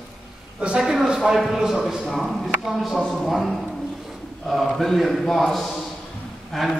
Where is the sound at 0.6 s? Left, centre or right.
Centre.